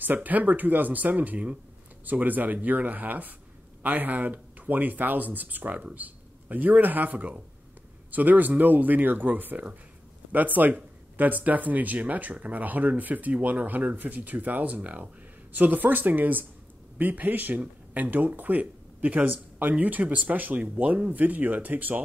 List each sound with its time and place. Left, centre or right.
0.0 s speech: right